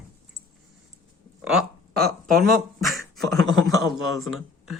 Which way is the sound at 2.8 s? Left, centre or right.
Centre.